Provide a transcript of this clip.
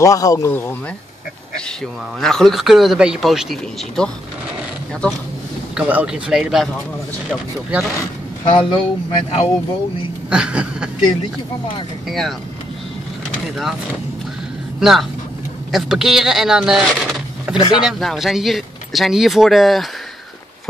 Lachen ook nog om, hè? Jongen. Nou, gelukkig kunnen we het een beetje positief inzien, toch? Ja, toch? Ik kan wel elke keer in het verleden blijven hangen, maar dat schiet ook niet op. Ja, toch? Hallo, mijn oude woning. Ik kan je een liedje van maken. Ja, inderdaad. Nou, even parkeren en dan even naar binnen. Nou, we zijn hier voor de